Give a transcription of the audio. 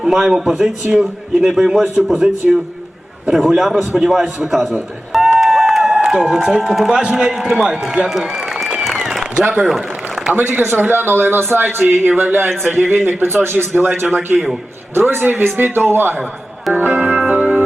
Маємо позицію і не боїмося цю позицію регулярно, сподіваюсь, виказувати. Довго це. До побачення і тримайтесь. Дякую. Дякую. А ми тільки що глянули на сайті і виявляється, є вільних 506 білетів на Київ. Друзі, візьміть до уваги.